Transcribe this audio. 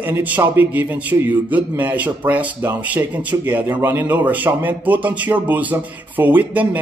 And it shall be given to you, good measure, pressed down, shaken together, and running over, shall men put unto your bosom, for with the